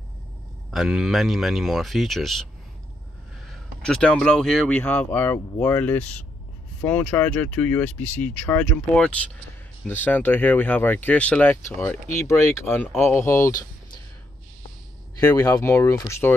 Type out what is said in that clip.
and many, many more features. Just down below here we have our wireless phone charger, two USB-C charging ports. In the center here we have our gear select, our e-brake and auto hold. Here we have more room for storage.